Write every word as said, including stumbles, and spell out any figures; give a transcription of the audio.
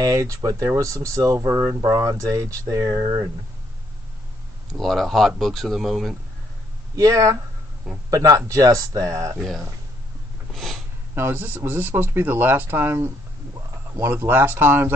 Age, but there was some Silver and Bronze Age there, and A lot of hot books of the moment. Yeah, but not just that. Yeah. Now, is this was this supposed to be the last time? One of the last times?